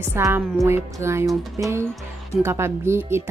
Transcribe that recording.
Sa mwen pran yon peny pou m kapab byen.